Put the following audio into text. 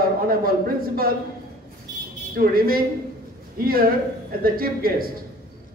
Our Honorable Principal to remain here as the chief guest.